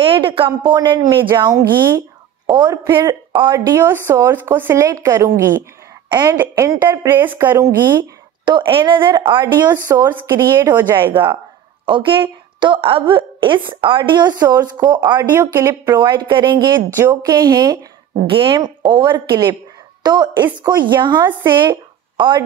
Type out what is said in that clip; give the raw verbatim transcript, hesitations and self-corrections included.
Add component में जाऊंगी और फिर ऑडियो सोर्स को सिलेक्ट करूंगी and enter press करूंगी तो another audio source create हो जाएगा। ओके, तो अब इस ऑडियो सोर्स को audio clip provide करेंगे जो कि है game over clip. तो इसको यहाँ से।